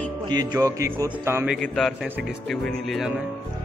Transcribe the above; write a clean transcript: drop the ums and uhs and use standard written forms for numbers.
कि ये जॉकी को तांबे के तार से ऐसे घिसते हुए नहीं ले जाना है।